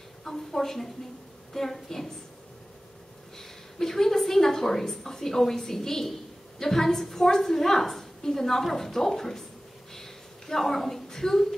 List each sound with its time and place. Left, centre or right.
0.2 s a woman's voice: centre
3.3 s a woman's voice: centre
9.9 s a sound: centre